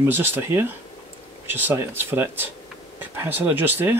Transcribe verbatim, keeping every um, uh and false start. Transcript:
Resistor here, which is say it's for that capacitor just there.